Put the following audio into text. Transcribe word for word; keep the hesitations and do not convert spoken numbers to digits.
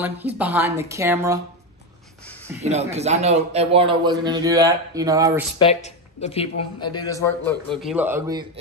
He's behind the camera. You know, because I know Eduardo wasn't gonna do that. You know, I respect the people that do this work. Look, look, he look ugly.